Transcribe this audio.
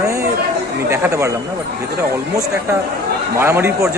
আমি দেখাতে পারলাম না, বাট ভেতরে অলমোস্ট একটা মারামারির পর্যায়ে।